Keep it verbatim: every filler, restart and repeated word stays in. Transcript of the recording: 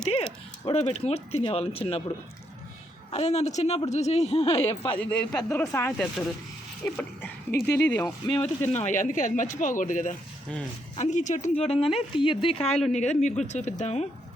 అయితే ఉడకబెట్టుకుని కూడా తినేవాళ్ళం చిన్నప్పుడు. అదేంటంటే చిన్నప్పుడు చూసి పది పెద్దలు కూడా సాయం తెస్తారు. ఇప్పుడు మీకు తెలియదేమో, మేమైతే తిన్నాం అయ్యా. అందుకే అది మర్చిపోకూడదు కదా. అందుకే ఈ చెట్టుని చూడంగానే తీయద్దు, ఈ కాయలు ఉన్నాయి కదా, మీకు కూడా చూపిద్దాము.